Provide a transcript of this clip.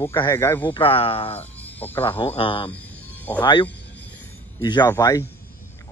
Vou carregar e vou pra Oklahoma, Ohio. E já vai.